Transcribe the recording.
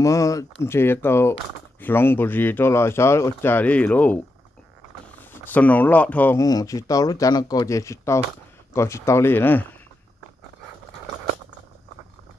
Muab ntshe yuav tau hloov npaum zis rau los xyov ua cas li lauj. Snow loj dhau, tsis tau lub cav no kaus ces tsis tau, kaus tsis tau li na.